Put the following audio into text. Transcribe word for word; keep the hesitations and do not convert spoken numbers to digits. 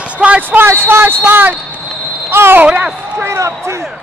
Slide, slide, slide, slide. Oh, that's straight up deep.